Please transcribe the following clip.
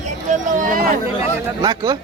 4.